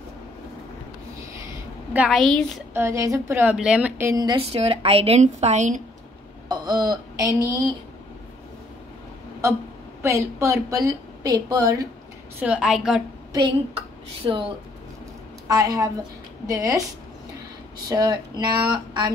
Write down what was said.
Guys, there's a problem in the store. I didn't find any purple paper, so I got pink. So I have this. So now I'm